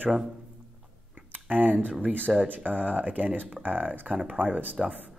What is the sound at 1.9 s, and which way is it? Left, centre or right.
Speech, right.